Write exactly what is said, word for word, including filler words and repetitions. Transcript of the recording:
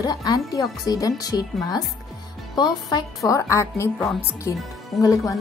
Antioxidant sheet mask, perfect for acne prone skin. உங்களுக்கு வந்து.